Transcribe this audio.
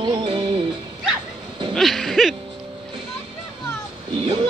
You.